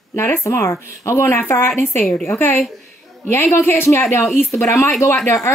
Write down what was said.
No, that's tomorrow. I'm going out Friday and Saturday, okay? You ain't gonna catch me out there on Easter, but I might go out there.